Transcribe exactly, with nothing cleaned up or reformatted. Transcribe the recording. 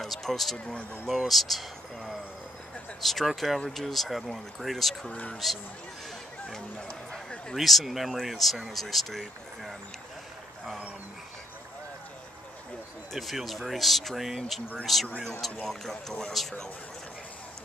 Has posted one of the lowest uh, stroke averages, had one of the greatest careers in, in uh, recent memory at San Jose State, and um, it feels very strange and very surreal to walk up the last fairway with him.